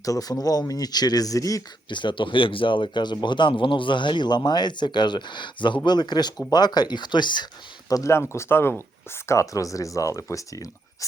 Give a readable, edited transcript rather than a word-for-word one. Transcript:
Телефонував мені через рік, після того, як взяли, каже: "Богдан, воно взагалі ламається", каже, загубили кришку бака і хтось подлянку ставив, скат розрізали постійно.